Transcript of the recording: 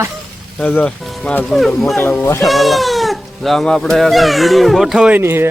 Hello, 5 15 મોકલાવું વાલા વાલા. આમાં આપણે વીડિયો ગોઠવવાની છે.